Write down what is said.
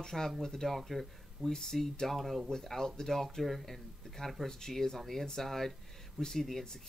Traveling with the Doctor, we see Donna without the Doctor and the kind of person she is on the inside. We see the insecurity.